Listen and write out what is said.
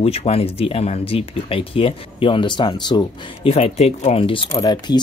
Which one is DM and DP right here, you understand? So if I take on this other piece.